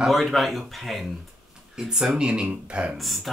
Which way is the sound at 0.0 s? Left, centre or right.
Centre.